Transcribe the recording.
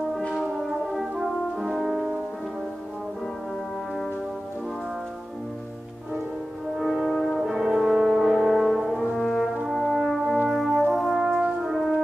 (no speech)